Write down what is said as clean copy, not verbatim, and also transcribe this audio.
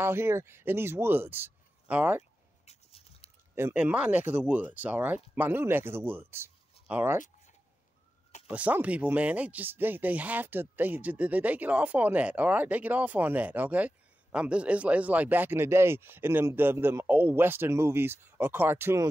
Out here in these woods, all right? In my neck of the woods, all right? My new neck of the woods, all right? But some people, man, they just, they have to, they get off on that, all right? They get off on that, okay? It's like back in the day in them old Western movies or cartoons.